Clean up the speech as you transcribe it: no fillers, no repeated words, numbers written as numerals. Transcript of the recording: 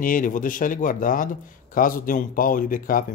Nele, eu vou deixar ele guardado, caso dê um pau de backup.